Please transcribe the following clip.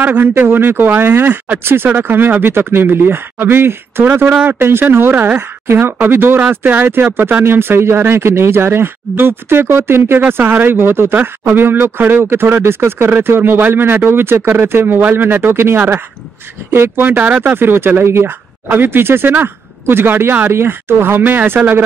4 घंटे होने को आए हैं, अच्छी सड़क हमें अभी तक नहीं मिली है। अभी थोड़ा थोड़ा टेंशन हो रहा है कि हम अभी दो रास्ते आए थे, अब पता नहीं हम सही जा रहे हैं कि नहीं जा रहे हैं। डूबते को तिनके का सहारा ही बहुत होता है। अभी हम लोग खड़े होके थोड़ा डिस्कस कर रहे थे और मोबाइल में नेटवर्क भी चेक कर रहे थे, मोबाइल में नेटवर्क ही नहीं आ रहा है। एक पॉइंट आ रहा था फिर वो चला ही गया। अभी पीछे से ना कुछ गाड़ियां आ रही हैं, तो हमें ऐसा लग रहा